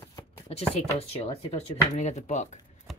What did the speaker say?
Let's just take those two. Let's take those two because I'm going to get the book.